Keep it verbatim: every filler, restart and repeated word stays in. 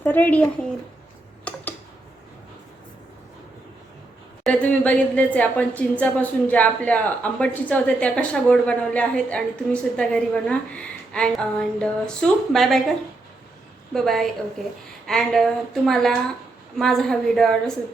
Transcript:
तर रेडी आहे. तर तुम्ही बघितलेच आहे, आपण चिंचापासून ज्या आपल्या आंबट चिंचा होत्या त्या कशा गोड बनवल्या आहेत आणि तुम्ही सुद्धा घरी बनवा. And and Sue, bye bye कर, bye bye. Okay, and तुम्हाला माझा हा व्हिडिओ आवडला असेल.